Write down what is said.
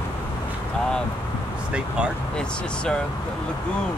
State park? It's just a lagoon.